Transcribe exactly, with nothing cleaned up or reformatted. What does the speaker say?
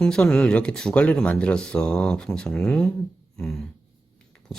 풍선을 이렇게 두 갈래로 만들었어. 풍선을. 음.